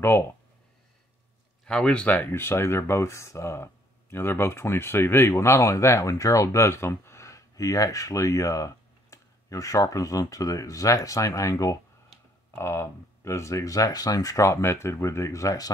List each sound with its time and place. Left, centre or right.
1.6 s speech: centre
2.3 s speech: left